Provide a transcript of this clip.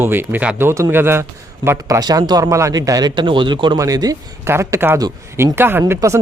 Movie. మీకు అర్థమవుతుంది కదా. బట్ ప్రశాంత్ వర్మ లాంటి డైరెక్టర్ని వదులుకోవడం అనేది కరెక్ట్ కాదు. ఇంకా 100%